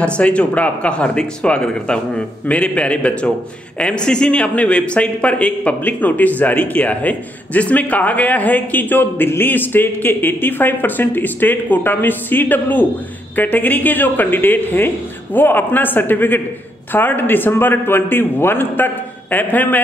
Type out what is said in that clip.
हरसहाय चोपड़ा आपका हार्दिक स्वागत करता हूं। मेरे प्यारे बच्चों, एमसीसी ने अपने वेबसाइट पर एक पब्लिक नोटिस जारी किया है जिसमें कहा गया है कि जो दिल्ली स्टेट के 85% स्टेट कोटा में सीडब्ल्यू कैटेगरी के जो कैंडिडेट हैं वो अपना सर्टिफिकेट 3 दिसंबर 21 तक।